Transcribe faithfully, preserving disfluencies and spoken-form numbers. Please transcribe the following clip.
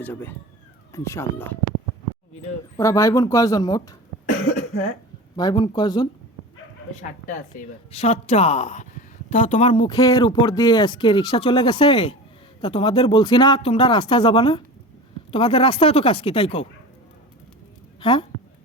যাবে ইনশাআল্লাহ। ওরা ভাই বোন কয়জন মোট? হ্যাঁ। ভাই বোন কয়জন? ওই সাতটা আছে এবার। সাতটা। তা তোমার মুখের উপর দিয়ে আজকে রিক্সা চলে গেছে। তা তোমাদের বলছি না তোমরা রাস্তায় যাবা না? তোমাদের রাস্তায় তো কাজ কি তাই কও? হ্যাঁ।